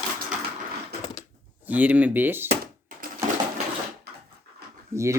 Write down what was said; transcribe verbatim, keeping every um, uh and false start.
yirmi bir, yirmi.